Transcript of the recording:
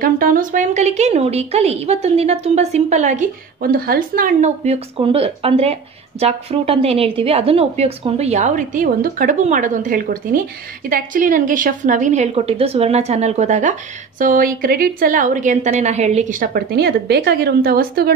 Welcome to ಸ್ವಯಂ ಕಲಿಕೆ ನೋಡಿ ಕಲಿ. ಇವತ್ತೊಂದು ದಿನ ತುಂಬ ಸಿಂಪಲ್ ಆಗಿ ಒಂದು ಹಲಸಿನ ಹಣ್ಣನ್ನ ಉಪಯೋಗಿಸ್ಕೊಂಡು, ಅಂದರೆ ಜಾಕ್ ಫ್ರೂಟ್ ಅಂತ ಏನು ಹೇಳ್ತೀವಿ ಅದನ್ನು ಉಪಯೋಗಿಸ್ಕೊಂಡು ಯಾವ ರೀತಿ ಒಂದು ಕಡುಬು ಮಾಡೋದು ಅಂತ ಹೇಳ್ಕೊಡ್ತೀನಿ. ಇದು ಆ್ಯಕ್ಚುಲಿ ನನಗೆ ಶೆಫ್ ನವೀನ್ ಹೇಳ್ಕೊಟ್ಟಿದ್ದು ಸುವರ್ಣ ಚಾನಲ್ಗೆ ಹೋದಾಗ. ಸೊ ಈ ಕ್ರೆಡಿಟ್ಸ್ ಎಲ್ಲ ಅವ್ರಿಗೆ ಅಂತಲೇ ನಾನು ಹೇಳಲಿಕ್ಕೆ ಇಷ್ಟಪಡ್ತೀನಿ. ಅದಕ್ಕೆ ಬೇಕಾಗಿರುವಂಥ ವಸ್ತುಗಳು.